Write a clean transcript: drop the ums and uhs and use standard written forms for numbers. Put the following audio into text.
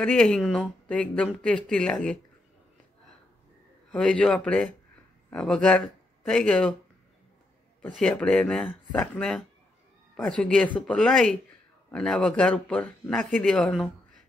કરીએ હિંગનો તો એકદમ ટેસ્ટી લાગે. હવે જો આપણે આ વઘાર થઈ ગયો, પછી આપણે એને શાકને પાછું ગેસ ઉપર લાવી અને આ વઘાર ઉપર નાખી દેવાનો.